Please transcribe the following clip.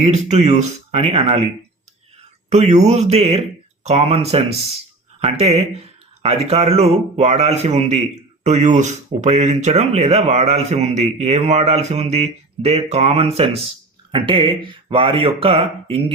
Needs to use అని అనాలి. To use their common sense అంటే అధికారులు వాడాల్సి ఉంది. టు యూస్ ఉపయోగించడం లేదా వాడాల్సి ఉంది. ఏం వాడాల్సి ఉంది? Their common sense అంటే వారి యొక్క.